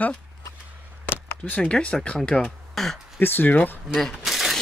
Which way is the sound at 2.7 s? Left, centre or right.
Centre.